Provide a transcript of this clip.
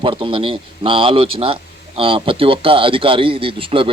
పడుతుందని నా ఆలోచన. ప్రతి ఒక్క అధికారి ఇది దృష్టిలో.